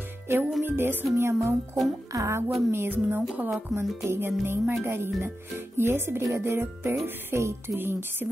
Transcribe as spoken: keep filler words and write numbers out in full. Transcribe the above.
Eu umedeço a minha mão com água mesmo, não coloco manteiga nem margarina. E esse brigadeiro é perfeito, gente. Se